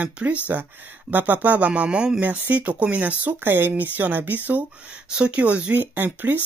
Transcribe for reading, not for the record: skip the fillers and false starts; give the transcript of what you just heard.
Un plus. Bapapa, bamama, merci. Tokomi na suka ya émission na biso. Soki ozwi un plus.